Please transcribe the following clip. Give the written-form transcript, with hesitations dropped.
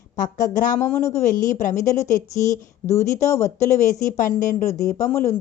పక్క గ్రామమునకు వెళ్ళి ప్రమిదలు తెచ్చి దూదితో వత్తులు వేసి 12 దీపములు.